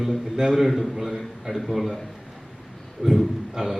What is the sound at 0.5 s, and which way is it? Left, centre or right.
A man's voice, centre.